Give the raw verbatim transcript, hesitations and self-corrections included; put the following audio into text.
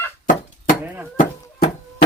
Ayan na.